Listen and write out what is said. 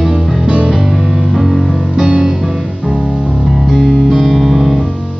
(no speech)